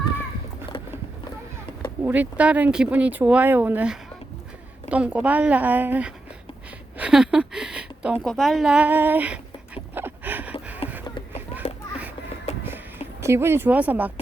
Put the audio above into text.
우리 딸은 기분이 좋아요 오늘. 똥꼬발랄. 똥꼬발랄. 기분이 좋아서 막.